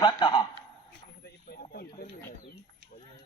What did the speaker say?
10.